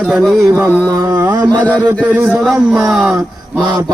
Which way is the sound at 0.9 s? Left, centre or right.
Right.